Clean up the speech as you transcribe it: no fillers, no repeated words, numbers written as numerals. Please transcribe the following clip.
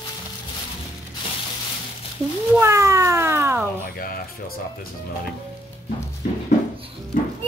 Wow. Oh my gosh, feel how soft this is, Melody.